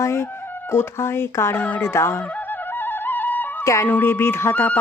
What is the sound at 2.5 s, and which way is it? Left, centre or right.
Music, left.